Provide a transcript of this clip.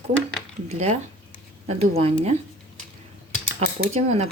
Для надування, а потім вона